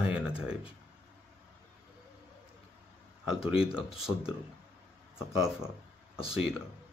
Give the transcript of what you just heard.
هي النتائج؟ هل تريد أن تصدر ثقافة أصيلة؟